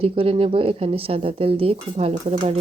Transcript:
করে নেব। এখানে সাদা তেল দিয়ে খুব ভালো করে বাড়িয়ে।